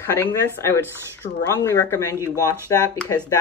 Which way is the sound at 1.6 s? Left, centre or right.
Centre.